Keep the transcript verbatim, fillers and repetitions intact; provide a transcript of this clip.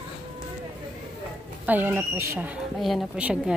Ayan na po siya. Ayan na po siya, guys.